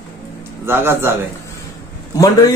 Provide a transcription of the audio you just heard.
जागाच जागा आहे. मंडळी.